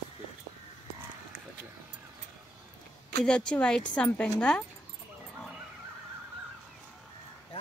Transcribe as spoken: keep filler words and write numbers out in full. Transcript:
ఇది వచ్చి వైట్ సంపెంగ.